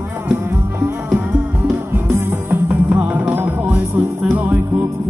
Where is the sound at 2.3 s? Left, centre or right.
Right.